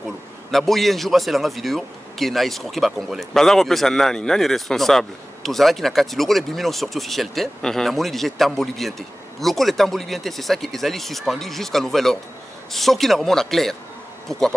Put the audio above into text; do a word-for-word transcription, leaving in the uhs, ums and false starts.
Naboyi un jour baselanga vidéo ke na escroquer Bacongolais. Baza kopesa nani nani responsable? Tozalaki na kati. Lokola ebimi no sortie officielle te, namoni déjà etamboli bien te. Lokola etamboli bien te, c'est ça ke ezali suspendu jusqu'à nouvel ordre. Soki nakomona clair, pourquoi pas.